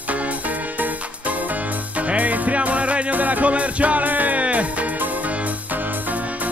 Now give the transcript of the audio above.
E entriamo nel regno della commerciale.